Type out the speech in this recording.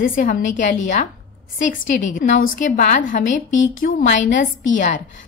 से हमने क्या लिया, 60 डिग्री। ना उसके बाद हमें PQ minus PR।